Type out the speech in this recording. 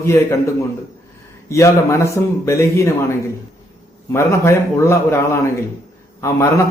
രോഗിയായി കണ്ടും കൊണ്ട് ഇയാളുടെ മനസ്സും ബലഹീനമാണെങ്കിൽ, മരണഭയം ഉള്ള ഒരാളാണെങ്കിൽ ആ മരണ